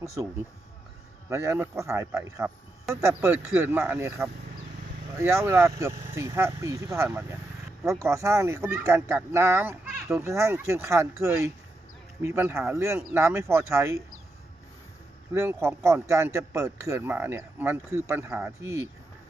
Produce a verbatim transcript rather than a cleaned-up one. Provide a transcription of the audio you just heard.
สูง หลังจากนั้นมันก็หายไปครับ ตั้งแต่เปิดเขื่อนมาเนี่ยครับ ระยะเวลาเกือบ สี่ห้า ปีที่ผ่านมาเนี่ยเราก่อสร้างเนี่ยก็มีการกักน้ำจนกระทั่งเชียงคานเคย มีปัญหาเรื่องน้ำไม่พอใช้ เรื่องของก่อนการจะเปิดเขื่อนมาเนี่ยมันคือปัญหาที่